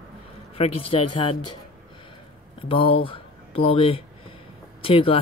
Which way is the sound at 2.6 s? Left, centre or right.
Left.